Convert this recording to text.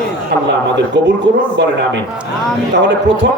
আল্লাহ আমাদের কবুল করুন, বলেন আমিন। তাহলে প্রথম।